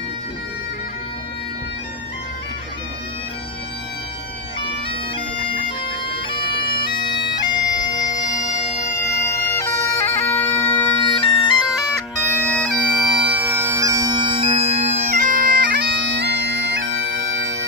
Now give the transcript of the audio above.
(no speech)